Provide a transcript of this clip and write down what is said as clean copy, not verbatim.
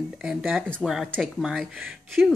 And that is where I take my cues.